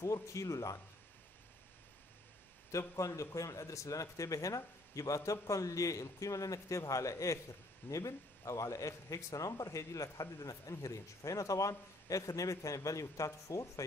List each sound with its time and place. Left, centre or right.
0.0 s speech: left
3.0 s speech: left